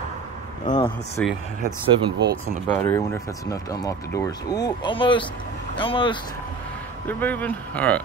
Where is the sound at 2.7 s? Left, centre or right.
Centre.